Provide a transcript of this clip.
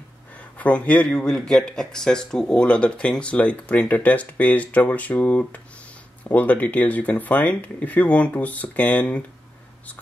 From here you will get access to all other things like print a test page, troubleshoot, all the details you can find. If you want to scan